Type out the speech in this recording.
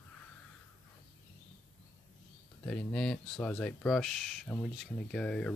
Put that in there, size 8 brush, and we're just going to go